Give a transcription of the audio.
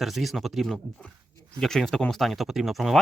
Звісно, потрібно, якщо він в такому стані, то потрібно промивати.